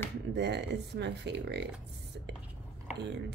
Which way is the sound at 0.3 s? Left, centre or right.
Right.